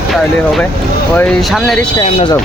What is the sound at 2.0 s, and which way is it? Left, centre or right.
Speech, left.